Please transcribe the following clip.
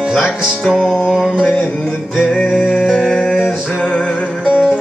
Like a storm in the desert.